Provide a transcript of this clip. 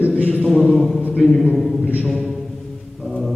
В 2006 году в клинику пришел.